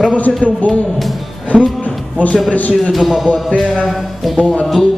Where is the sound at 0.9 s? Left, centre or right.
Centre.